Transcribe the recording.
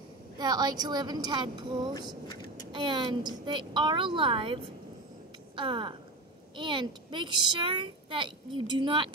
that like to live in tadpoles, and they are alive. And make sure that you do not